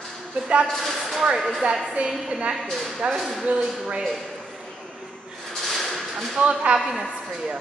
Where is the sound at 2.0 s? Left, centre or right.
Right.